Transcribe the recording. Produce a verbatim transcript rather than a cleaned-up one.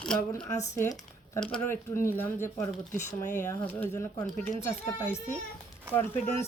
লবণ আছে, তারপরেও একটু নিলাম যে পরবর্তী সময়ে এ হবে, ওই জন্য কনফিডেন্স আজকে পাইছি, কনফিডেন্স।